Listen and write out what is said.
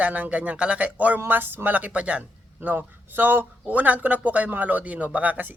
Ng ganyang kalaki or mas malaki pa dyan, no? So, uunahan ko na po kayo, mga lodi, no? Baka kasi